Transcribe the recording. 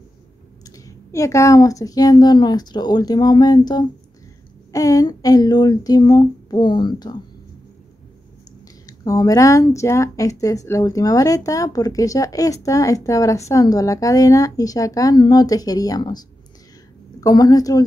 Y acá vamos tejiendo nuestro último aumento en el último punto. Como verán, ya esta es la última vareta porque ya esta está abrazando a la cadena y ya acá no tejeríamos. Como es nuestro